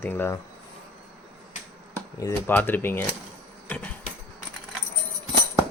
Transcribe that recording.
பார்த்தீங்களா? இது பார்த்துருப்பீங்க.